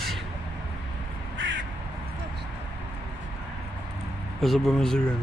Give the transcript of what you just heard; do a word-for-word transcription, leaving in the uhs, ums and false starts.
Zobowiązujemy.